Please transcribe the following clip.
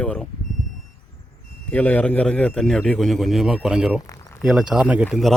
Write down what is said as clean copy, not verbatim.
வரும். கீழே இறங்க இறங்க தண்ணி அப்படியே கொஞ்சம் கொஞ்சமாக குறைஞ்சிரும். கீழே சாரணை கட்டி இந்த.